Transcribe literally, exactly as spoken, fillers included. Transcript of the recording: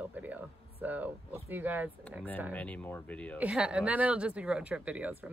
Video. So we'll see you guys next And then time. Many more videos. Yeah, and then it'll just be road trip videos from